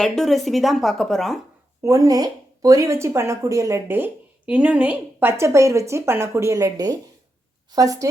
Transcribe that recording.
Laddu recipe தான் பார்க்க போகிறோம். ஒன்று பொரி வச்சு பண்ணக்கூடிய லட்டு, இன்னொன்று பச்சை பயிர் வச்சு பண்ணக்கூடிய லட்டு. ஃபஸ்ட்டு